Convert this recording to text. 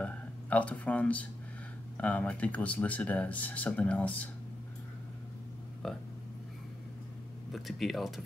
Altifrons. I think it was listed as something else, but looked to be